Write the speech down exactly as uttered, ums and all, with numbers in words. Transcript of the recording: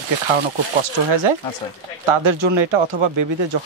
খাওয়ানো খুব কষ্ট হয়ে যায়, আচ্ছা, তাদের জন্য এটা। অথবা বেবিদের যখন